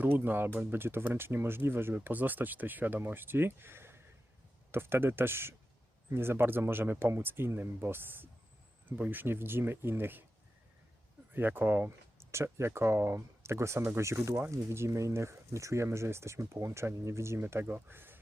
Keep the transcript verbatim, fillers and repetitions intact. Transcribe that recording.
Trudno albo będzie to wręcz niemożliwe, żeby pozostać w tej świadomości, to wtedy też nie za bardzo możemy pomóc innym, bo, bo już nie widzimy innych jako, jako tego samego źródła, nie widzimy innych, nie czujemy, że jesteśmy połączeni, nie widzimy tego.